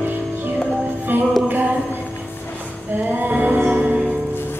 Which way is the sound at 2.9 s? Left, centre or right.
Right.